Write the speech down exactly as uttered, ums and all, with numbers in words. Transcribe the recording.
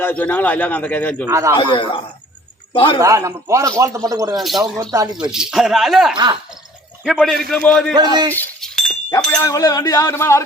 சொன்னாங்களோ எல்லாம் அந்த கதைதான் சொன்னாங்க. அதான் ஆமா, ஆமா. பாரு. நம்ம போற கோலத்தை மட்டும் ஒரு சவுக்கு தாண்டி போச்சு. அதனால இப்படி இருக்கும்போது பொழுது எப்படியாவது கொள்ள வேண்டிய.